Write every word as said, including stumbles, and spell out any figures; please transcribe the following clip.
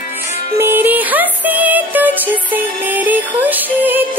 मेरी हंसी तुझसे, मेरी खुशी।